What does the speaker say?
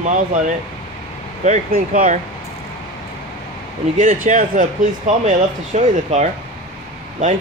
Miles on it. Very clean car. When you get a chance, please call me. I'd love to show you the car.